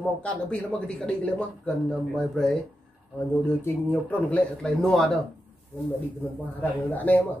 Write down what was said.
Mơ̆ng kăn abih lĕ mơ̆ kơdih kơđi lĕ mơ̆, kơn mơi brơi. Ñu điều chỉnh, ñu trŭn kơ lĕ tơlơi nua dơ̆ng. Anŭn mơi đĭ kơ anŭn mơ̆ arăng ră anai mơ̆.